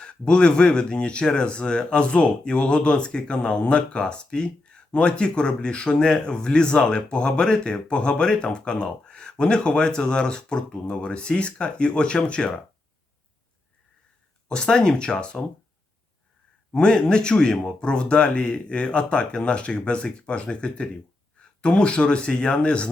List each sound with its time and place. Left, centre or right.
0.0 s speech: centre
14.4 s speech: centre
16.7 s speech: centre